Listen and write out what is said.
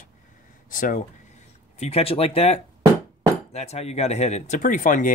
So if you catch it like that, that's how you got to hit it. It's a pretty fun game.